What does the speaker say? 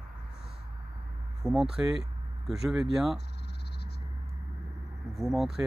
Vous montrer que je vais bien, vous montrer.